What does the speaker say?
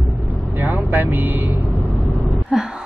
200米。